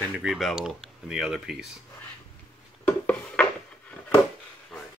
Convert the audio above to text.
10-degree bevel in the other piece. All right.